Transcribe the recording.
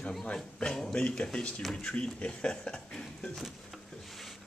I might make a hasty retreat here.